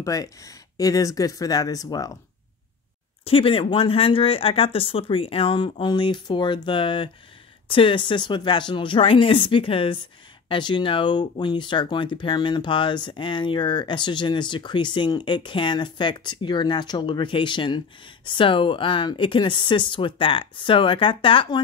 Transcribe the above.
But it is good for that as well. Keeping it 100, I got the slippery elm only to assist with vaginal dryness because, as you know, when you start going through perimenopause and your estrogen is decreasing, it can affect your natural lubrication. So it can assist with that. So I got that one.